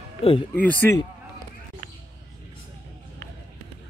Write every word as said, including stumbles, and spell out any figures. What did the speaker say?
You see.